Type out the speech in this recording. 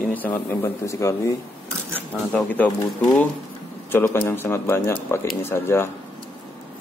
Ini sangat membantu sekali. Mana tahu kita butuh colokan yang sangat banyak, pakai ini saja.